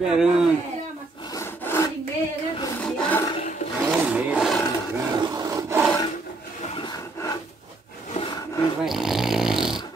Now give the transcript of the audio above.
Esperando. 1h30, né? 1h30, grande. Quem vai?